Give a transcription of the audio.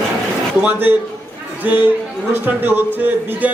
তোমাদের যে অনুষ্ঠানটি হচ্ছে বিদায়।